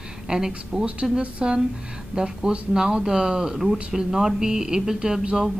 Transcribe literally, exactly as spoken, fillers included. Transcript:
and exposed in the sun. The, of course, now the roots will not be able to absorb.